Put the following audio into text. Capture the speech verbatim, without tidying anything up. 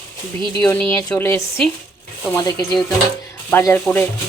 Video নিয়ে চলে এসেছি তোমাদেরকে, যেহেতু আমি বাজার করে।